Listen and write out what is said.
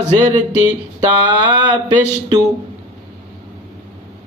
জের তি, তা পেশ তু।